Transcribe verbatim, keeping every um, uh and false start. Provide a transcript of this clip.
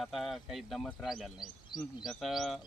आता काही दमच राहिलेला नाही. हम्म, हम्म. त्याचा.